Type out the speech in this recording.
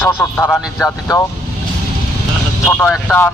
শ্বসুর দ্বারা নির্যাতিত ছোট একটা।